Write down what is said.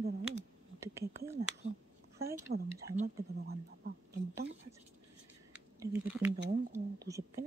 힘들어요. 어떻게 큰일 났어. 사이즈가 너무 잘 맞게 들어갔나봐. 너무 딱 맞아. 근데 이거 지금 넣은 거 90 빼.